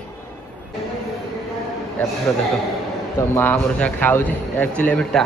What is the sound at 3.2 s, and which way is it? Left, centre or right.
Speech, centre.